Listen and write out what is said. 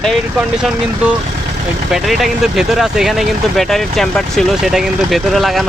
ব্যাটারির কন্ডিশন কিন্তু, ব্যাটারিটা কিন্তু ভেতরে আছে, এখানে কিন্তু ব্যাটারির চেম্বার ছিল, সেটা কিন্তু ভেতরে লাগানো।